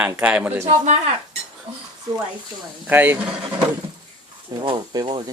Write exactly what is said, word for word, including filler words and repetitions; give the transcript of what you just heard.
างกายมาเลย ชอบมาก สวยสวย ใคร ไปเว่าไปเว่า